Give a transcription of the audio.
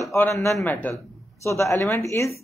or a non-metal. So the element is